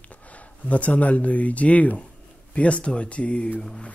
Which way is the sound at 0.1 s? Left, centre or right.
Left.